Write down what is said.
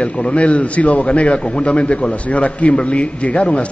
El coronel Silva Bocanegra, conjuntamente con la señora Kimberly, llegaron hasta